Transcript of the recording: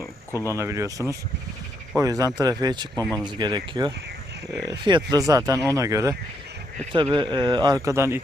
Kullanabiliyorsunuz. O yüzden trafiğe çıkmamanız gerekiyor. Fiyatı da zaten ona göre. Tabi arkadan.